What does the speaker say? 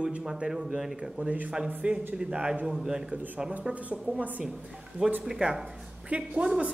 De matéria orgânica, quando a gente fala em fertilidade orgânica do solo. Mas, professor, como assim? Vou te explicar. Porque quando você